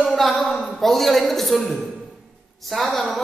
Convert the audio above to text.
ஊடாக பகுதிகள் என்னத்தை சொல்லுது? சாதாரணமாக.